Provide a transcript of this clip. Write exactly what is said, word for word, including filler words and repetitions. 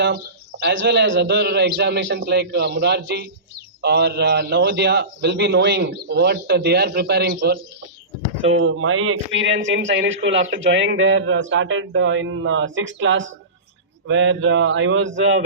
As well as other examinations like uh, Murarji or uh, Navodaya will be knowing what they are preparing for. So my experience in Sainik School after joining there uh, started uh, in uh, sixth class, where uh, I was uh,